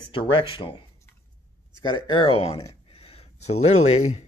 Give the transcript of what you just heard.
It's directional. It's got an arrow on it. So literally,